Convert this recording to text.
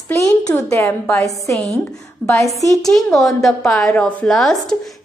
Explained to them by saying, by sitting on the pyre of lust,